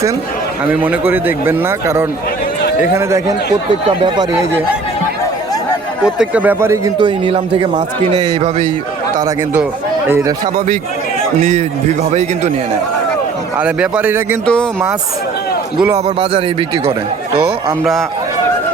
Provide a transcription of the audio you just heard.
আমি মনে করি দেখবেন না, কারণ এখানে দেখেন প্রত্যেকটা ব্যাপারী, এই যে প্রত্যেকটা ব্যাপারই কিন্তু এই নিলাম থেকে মাছ কিনে এইভাবেই তারা কিন্তু এইটা স্বাভাবিক ভাবেই কিন্তু নিয়ে নেয়। আর ব্যাপারীরা কিন্তু মাছগুলো আবার বাজারে বিক্রি করে। তো আমরা।